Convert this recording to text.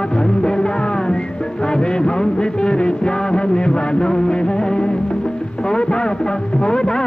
बंगला, अरे हम भी तेरे चाहने वालों में हैं। ओ दाता, ओ।